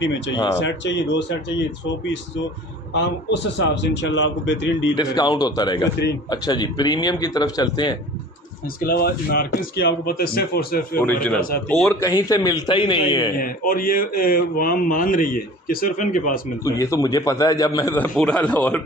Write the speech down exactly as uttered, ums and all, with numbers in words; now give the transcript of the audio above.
में चाहिए, हाँ। सेट चाहिए, दो सेट चाहिए, सौ पीस, तो हम उस हिसाब से इंशाल्लाह आपको बेहतरीन डील डिस्काउंट होता रहेगा। बेहतरीन। अच्छा जी, प्रीमियम की तरफ चलते हैं। इसके अलावा नार्किंस की आपको पता है सिर्फ और सिर्फ ओरिजिनल, और कहीं से मिलता ही नहीं है। है। और ये वहाँ मान रही है कि सिर्फ इनके पास मिलता है। तो ये तो मुझे पता है, जब मैं पूरा लाहौर।